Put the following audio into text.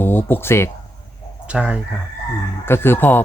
ปลุกเสก ใช่ครับ ก็คือพ่อ